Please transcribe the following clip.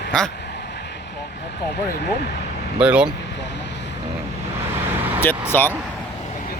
ฮะ 69 บ่ได้ลง บ่ได้ลง 72